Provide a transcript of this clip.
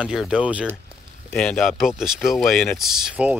Deere dozer and built the spillway, and it's full.